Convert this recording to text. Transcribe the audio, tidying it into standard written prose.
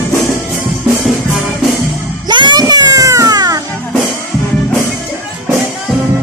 Lana!